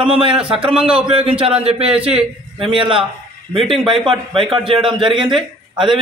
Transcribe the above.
సక్రమంగా ఉపయోగించాలని చెప్పేసి మేము ఇలా మీటింగ్ బైకాట్ చేయడం జరిగింది. అదే.